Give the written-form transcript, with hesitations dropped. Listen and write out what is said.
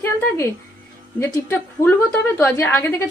খেয়াল থাকে যে টিপটা খুলবো তবে তো, আজকে আগে থেকে।